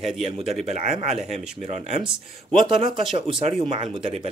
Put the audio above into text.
هادي المدرب العام على هامش ميران أمس. وتناقش أوسوريو مع المدرب.